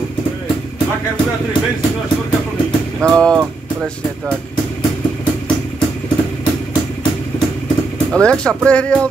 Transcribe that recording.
Dva karburátory, benzínu a štvorka plný. No, presne tak. Ale jak sa prehrial,